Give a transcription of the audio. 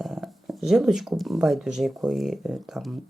Жилочку, байдуже якої там.